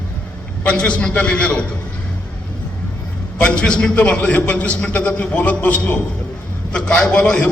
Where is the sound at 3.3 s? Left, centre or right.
Centre.